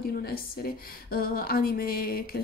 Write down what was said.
Di non essere anime, che ne